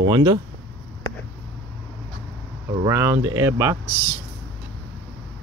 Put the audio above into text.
Under, around the airbox.